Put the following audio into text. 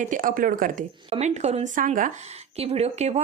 ते अपलोड करते. कमेंट करून सांगा की व्हिडिओ केव्हा.